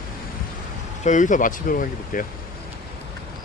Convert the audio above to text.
저 여기서 마치도록 해볼게요.